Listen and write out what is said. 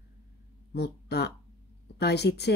Mutta, tai sitten se,